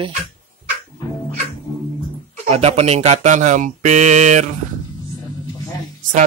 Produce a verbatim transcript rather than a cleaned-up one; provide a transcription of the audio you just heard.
Ada peningkatan hampir.